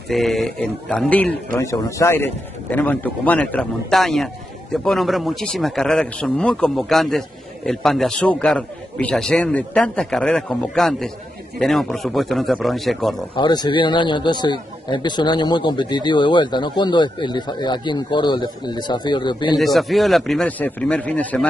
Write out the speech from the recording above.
En Tandil, provincia de Buenos Aires, tenemos en Tucumán el Trasmontaña. Te puedo nombrar muchísimas carreras que son muy convocantes, el Pan de Azúcar, Villa Allende, tantas carreras convocantes tenemos por supuesto en nuestra provincia de Córdoba. Ahora se viene un año, entonces empieza un año muy competitivo de vuelta, ¿no? ¿Cuándo es aquí en Córdoba el desafío Río Pinto? El desafío es el primer fin de semana.